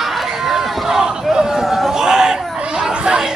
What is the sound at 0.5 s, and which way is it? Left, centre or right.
Crowd, centre.